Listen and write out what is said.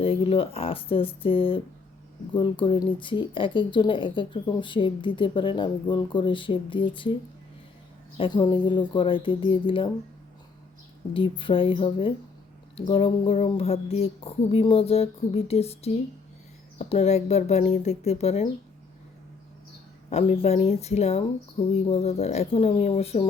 এগুলো আস্তে আস্তে গোল করে নিচ্ছি। এক একজনে এক এক রকম শেপ দিতে পারেন। আমি গোল করে শেপ দিয়েছি। এখন এগুলো কড়াইতে দিয়ে দিলাম, ডিপ ফ্রাই হবে। গরম গরম ভাত দিয়ে খুবই মজা, খুবই টেস্টি। আপনারা একবার বানিয়ে দেখতে পারেন। আমি বানিয়েছিলাম, খুবই মজাদার। এখন আমি অবশ্য।